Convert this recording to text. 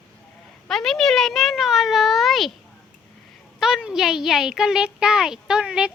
มันไม่มีอะไรแน่นอนเลย ต้นใหญ่ ๆ ก็เล็กได้ ต้นเล็ก